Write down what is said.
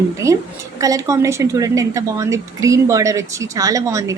అంటే colour combination చూడండి ఎంత బాగుంది. గ్రీన్ బార్డర్ వచ్చి చాలా బాగుంది.